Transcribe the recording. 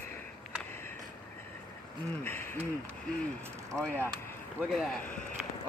Oh yeah, look at that.